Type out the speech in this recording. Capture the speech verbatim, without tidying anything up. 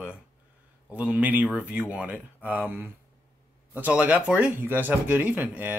A, a little mini review on it. Um, that's all I got for you. You guys have a good evening, and.